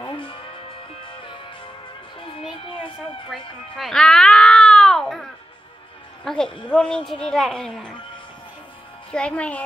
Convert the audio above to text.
She's making herself break her head. Ow! Okay, you don't need to do that anymore. Do you like my hair?